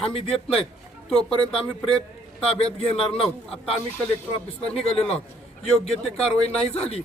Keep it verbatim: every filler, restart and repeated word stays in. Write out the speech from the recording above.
हमी देत नाहीत तोपर्यंत आम्ही प्रेत ताब्यात घेणार नाहोत. आता आम्ही कलेक्टर ऑफिसला निघालेलो आहोत. योग्य ते कारवाई नाही झाली.